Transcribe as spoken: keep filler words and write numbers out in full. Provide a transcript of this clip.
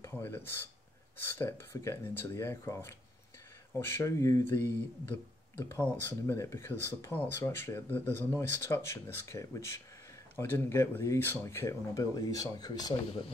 Pilot's step for getting into the aircraft. I'll show you the, the, the parts in a minute, because the parts are actually, there's a nice touch in this kit which I didn't get with the E S I kit when I built the E S I Crusader, but